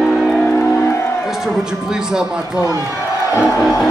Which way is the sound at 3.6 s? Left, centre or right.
Centre.